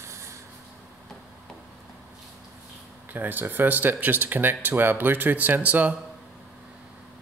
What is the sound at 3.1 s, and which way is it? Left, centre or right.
Speech, right.